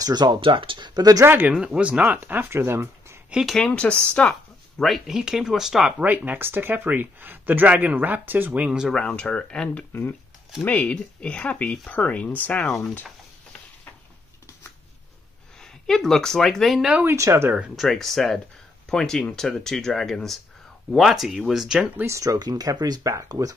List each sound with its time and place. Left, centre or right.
0.0 s speech: right
1.2 s speech: right
2.5 s speech: right
3.6 s speech: centre
5.9 s speech: right
8.9 s speech: centre
15.6 s a woman's voice: centre
17.1 s speech: right
17.7 s speech: centre
22.0 s speech: right
22.4 s speech: right